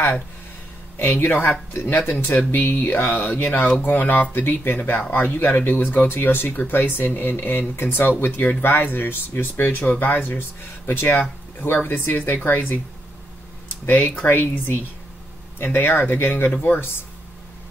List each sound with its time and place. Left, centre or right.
0.9 s speech: left
1.7 s speech: left
2.1 s speech: left
13.8 s speech: left